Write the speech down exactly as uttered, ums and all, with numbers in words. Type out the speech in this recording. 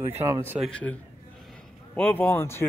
In the comment section, what volunteer?